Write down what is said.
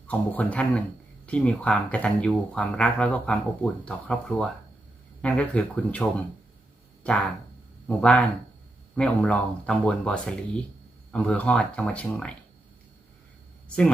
ของบุคคลท่านหนึ่งที่มีความกตัญญูความรักแล้วก็ความอบอุ่นต่อครอบครัว นั่นก็คือคุณชม จากหมู่บ้านแม่อมลองตำบลบ่อสลีอำเภอฮอดจังหวัดเชียงใหม่ ซึ่ง